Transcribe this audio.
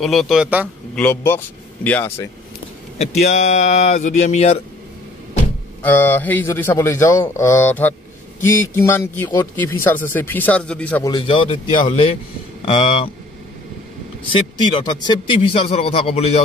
তলতো এটা glove box দিয়া আছে। এতিয়া যদি আমি ইয়াৰ সেই যদি চাবলৈ যাওঁ, অৰ্থাৎ কি কিমান কি ক'ত কি ফিচাৰ্ছ আছে, ফিচাৰ্ছ যদি চাবলৈ যাওঁ, তেতিয়াহ'লে ছেফটিৰ অৰ্থাৎ ছেফটি ফিচাৰ্ছৰ কথা ক'বলৈ যাওঁ।